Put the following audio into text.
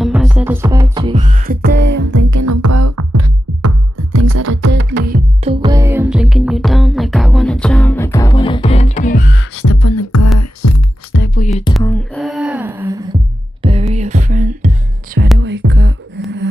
Am I satisfactory? Today I'm thinking about the things that are deadly. The way I'm drinking you down, like I wanna drown, like I wanna end me. Step on the glass, staple your tongue. Bury a friend, try to wake up.